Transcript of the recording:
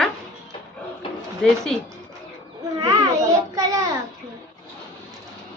দেশি। হ্যাঁ, এক কালার আছে।